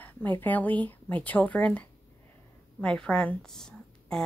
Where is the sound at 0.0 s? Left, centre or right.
Centre.